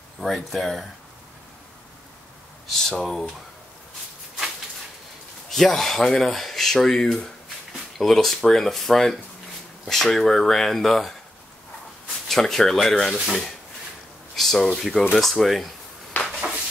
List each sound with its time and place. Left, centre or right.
0.2 s speech: centre
2.7 s speech: centre
5.5 s speech: centre
12.3 s speech: centre
14.3 s speech: centre
16.1 s a sound: left